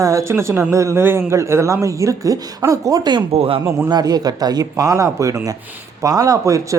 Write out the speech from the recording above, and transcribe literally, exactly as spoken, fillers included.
சின்ன சின்ன நிலையங்கள் இதெல்லாமே இருக்குது. ஆனால் கோட்டயம் போகாமல் முன்னாடியே கட்டாகி பாலா போயிடுங்க. பாலா போயிடுச்சு.